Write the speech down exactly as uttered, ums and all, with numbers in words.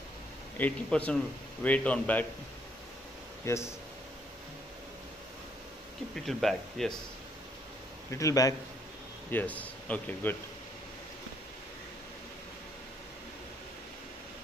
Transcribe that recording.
eighty percent weight on back. Yes. Keep little back. Yes. Little back. Yes. Okay, good.